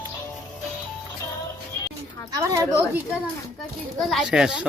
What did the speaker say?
আবার হ্যাঁ বউ কি করে জানেন? কয় কি শেষ।